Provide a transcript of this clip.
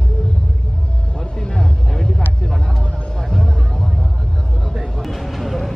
वरती ना 75 800 झाला.